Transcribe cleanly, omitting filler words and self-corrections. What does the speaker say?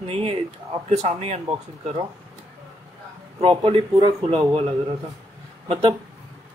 नहीं है, आपके सामने ही अनबॉक्सिंग कर रहा हूँ। प्रॉपरली पूरा खुला हुआ लग रहा था, मतलब।